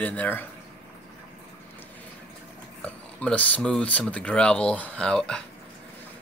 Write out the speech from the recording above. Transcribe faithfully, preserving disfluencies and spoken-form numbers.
In there. I'm gonna smooth some of the gravel out.